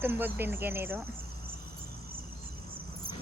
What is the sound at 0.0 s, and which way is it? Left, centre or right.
Speech, centre.